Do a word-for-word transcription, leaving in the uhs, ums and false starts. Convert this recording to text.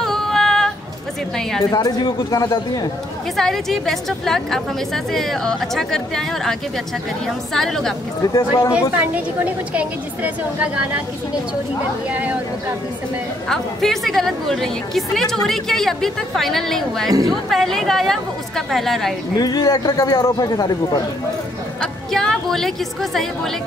हुआ, बस इतना ही याद है। खेसारी जी को कुछ कहना चाहती हैं? Khesari ji, best of luck, आप हमेशा से अच्छा करते आए हैं और आगे भी अच्छा करिए, हम सारे लोग आपके साथ। रितेश बारे में कुछ? पांडे जी को नहीं कुछ कहेंगे, जिस तरह से उनका गाना किसी ने चोरी कर लिया है और वो काफी समय। आप फिर से गलत बोल रही हैं, किसने चोरी किया ये अभी तक फाइनल नहीं हुआ है, जो पहले गाया वो उसका पहला right. Music director का भी आरोप है खेसारी के ऊपर। अब क्या बोले, किसको सही बोले।